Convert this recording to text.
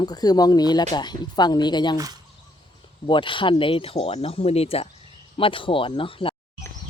ก็คือหม่องนี้ แล้วก็อีกฝั่งนี้ก็ยังบ่ทันได้ถอนเนาะ มื้อนี้จะมาถอนเนาะ